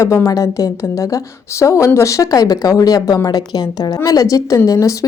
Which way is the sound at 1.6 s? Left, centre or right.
Left.